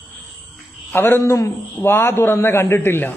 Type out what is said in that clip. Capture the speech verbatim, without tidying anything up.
അവരൊന്നും വാ തുറന്ന് കണ്ടിട്ടില്ല.